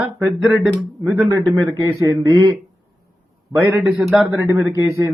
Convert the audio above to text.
పెద్దిరెడ్డి మిథున్ రెడ్డి మీద కేసు ఏంది? బైరెడ్డి సిద్ధార్థ రెడ్డి మీద కేసు.